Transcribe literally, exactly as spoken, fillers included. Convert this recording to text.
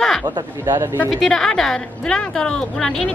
Oh, tapi tidak ada di. Tapi tidak ada. Bilang kalau bulan ini.